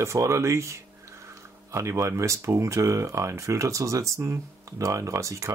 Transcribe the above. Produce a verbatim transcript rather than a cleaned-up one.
Erforderlich, an die beiden Messpunkte einen Filter zu setzen, dreiunddreißig K.